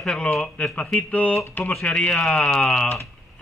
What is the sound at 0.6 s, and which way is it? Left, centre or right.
Speech, left.